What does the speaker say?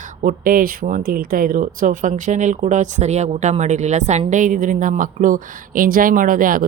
ಹೊಟ್ಟೆ ಹಶ್ವು ಅಂತ ಹೇಳ್ತಾಯಿದ್ರು. ಸೊ ಫಂಕ್ಷನಲ್ಲಿ ಕೂಡ ಸರಿಯಾಗಿ ಊಟ ಮಾಡಿರಲಿಲ್ಲ. ಸಂಡೇ ಇದ್ದಿದ್ದರಿಂದ ಮಕ್ಕಳು ಎಂಜಾಯ್ ಮಾಡೋದೇ ಆಗುತ್ತೆ.